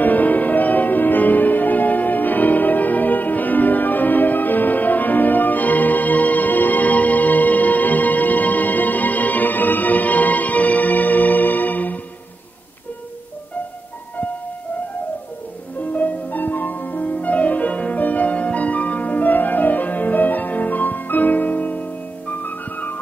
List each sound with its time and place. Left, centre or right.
0.0 s music: left
15.8 s music: left